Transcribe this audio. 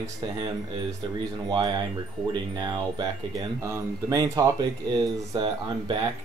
Thanks to him is the reason why I'm recording now back again. The main topic is that I'm back.